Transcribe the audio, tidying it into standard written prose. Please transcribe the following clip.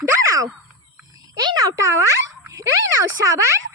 দাঁড়াও, এই নাও টাওয়াল, এই নাও সাবান।